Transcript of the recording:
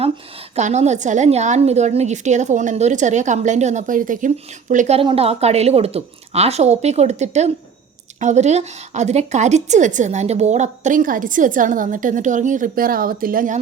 കാരണം എന്ന് വെച്ചാൽ ഞാൻ മിതുവേട്ടന് ഗിഫ്റ്റ് ചെയ്ത ഫോൺ എന്തോ ഒരു ചെറിയ കംപ്ലൈൻറ്റ് വന്നപ്പോഴത്തേക്കും പുള്ളിക്കാരൻ കൊണ്ട് ആ കടയിൽ കൊടുത്തു. ആ ഷോപ്പിൽ കൊടുത്തിട്ട് അവർ അതിനെ കരിച്ച് വെച്ച് തന്നു. അതിന്റെ ബോർഡ് അത്രയും കരിച്ച് വെച്ചാണ് തന്നിട്ട്. എന്നിട്ട് പറഞ്ഞു റിപ്പയർ ആവത്തില്ല, ഞാൻ.